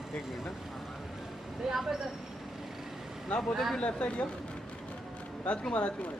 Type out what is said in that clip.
एक minute ना। यहाँ पे sir. Now both of you left side here. Rajkumar, Rajkumar.